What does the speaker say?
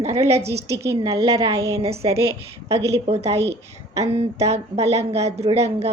నరుల దిష్టికి నల్లరాయైనా సరే పగిలిపోతాయి. అంత బలంగా దృఢంగా.